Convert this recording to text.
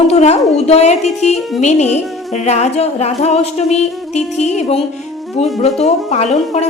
বন্ধুরা, উদয়া তিথি মেনে রাধা অষ্টমী তিথি এবং ব্রত পালন করা।